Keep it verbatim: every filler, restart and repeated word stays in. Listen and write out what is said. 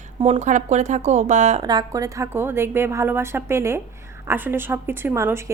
মন খারাপ করে থাকো বা রাগ করে থাকো, দেখবে ভালোবাসা পেলে আসলে সব কিছুই মানুষ।